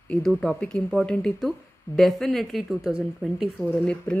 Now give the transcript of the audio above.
ಇದು topic important ಇತ್ತು. Definitely 2024ರಲ್ಲಿ.